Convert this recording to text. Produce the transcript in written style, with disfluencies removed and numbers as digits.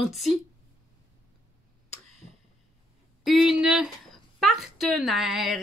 Une partenaire.